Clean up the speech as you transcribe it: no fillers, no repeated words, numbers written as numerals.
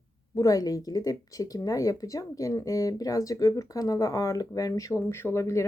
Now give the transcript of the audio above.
Burayla ilgili de çekimler yapacağım. Birazcık öbür kanala ağırlık vermiş olmuş olabilirim.